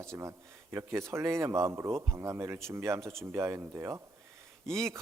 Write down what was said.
하지만 이렇게 설레이는 마음으로 박람회를 준비하면서 준비하였는데요. 이